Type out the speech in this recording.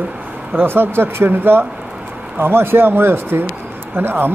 रसाचा क्षीणता आमाशयामुळे असते आणि.